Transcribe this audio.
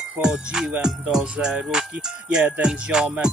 Chodziłem do zerówki, jeden ziomek.